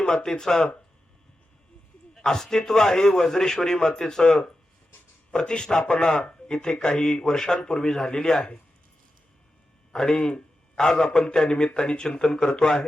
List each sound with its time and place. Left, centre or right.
0.0 s a man's voice: centre
2.1 s a man's voice: centre
9.9 s a man's voice: centre